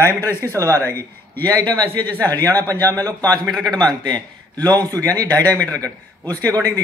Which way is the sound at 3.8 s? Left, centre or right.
Right.